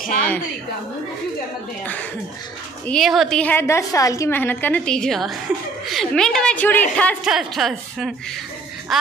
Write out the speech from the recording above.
ये होती है 10 साल की मेहनत का नतीजा। मिनट में छुरी ठस ठस ठस।